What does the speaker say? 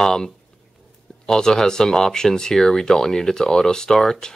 Also has some options here. We don't need it to auto start.